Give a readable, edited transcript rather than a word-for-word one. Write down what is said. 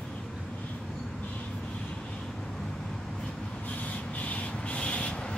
(no speech)